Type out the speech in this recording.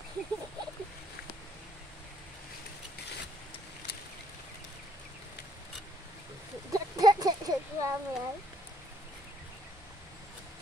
Mami ay.